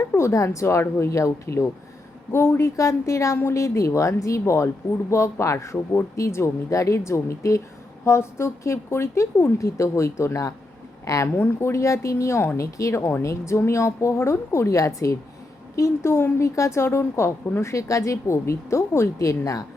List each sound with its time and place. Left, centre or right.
0.1 s a woman's voice: left
11.3 s a woman's voice: left